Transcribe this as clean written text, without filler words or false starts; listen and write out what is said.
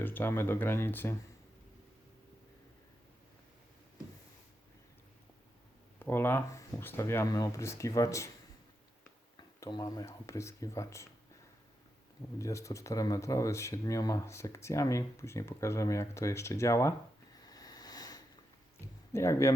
Wjeżdżamy do granicy pola, ustawiamy opryskiwacz. Tu mamy opryskiwacz 24-metrowy z 7 sekcjami. Później pokażemy, jak to jeszcze działa. Jak wiemy,